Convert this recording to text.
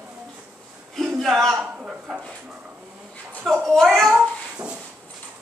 Yeah. The oil.